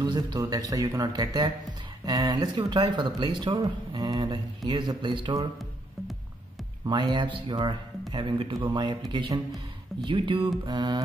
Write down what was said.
So that's why you cannot get that. And let's give a try for the Play Store, and here's the Play Store. My apps, you are having good to go my application. YouTube.